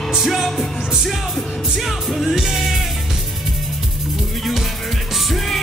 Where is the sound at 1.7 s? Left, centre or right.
Centre.